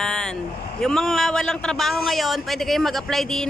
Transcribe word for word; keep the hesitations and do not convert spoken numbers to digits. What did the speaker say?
Yung mga walang trabaho ngayon, pwede kayong mag-apply din.